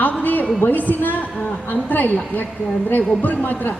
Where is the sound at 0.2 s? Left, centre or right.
Left.